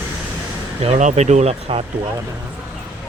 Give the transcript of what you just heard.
เดี๋ยวเราไปดูราคาตั๋วกันนะฮะ